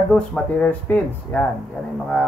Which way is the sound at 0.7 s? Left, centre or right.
Left.